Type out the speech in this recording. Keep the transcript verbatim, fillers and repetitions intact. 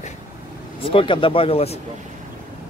Сколько добавилось?